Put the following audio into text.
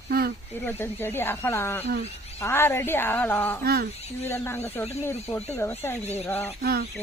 25 அடி அகலம், 6 அடி ஆழம். இதுல நாங்க சொட்டு நீர் போட்டு விவசாயம் செய்யறோம்.